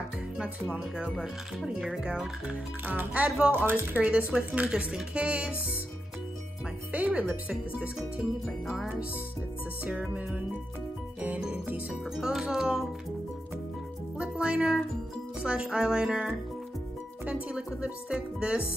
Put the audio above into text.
Not too long ago, but about a year ago. Advil, always carry this with me just in case. My favorite lipstick is discontinued by NARS. It's a Siramoon in Indecent Proposal. Lip liner slash eyeliner. Fenty liquid lipstick. This